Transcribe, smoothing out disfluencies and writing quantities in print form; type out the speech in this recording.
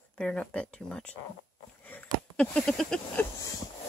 Better not bet too much, though.